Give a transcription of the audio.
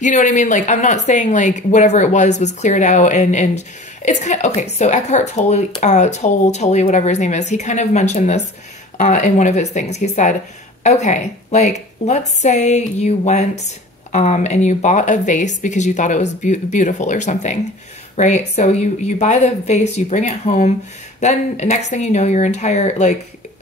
You know what I mean? Like, I'm not saying like whatever it was was cleared out and it's kind of, okay. So Eckhart Tolle, whatever his name is, he kind of mentioned this in one of his things. He said, okay, like, let's say you went and you bought a vase because you thought it was beautiful or something, right? So you buy the vase, you bring it home. Then next thing you know, your entire like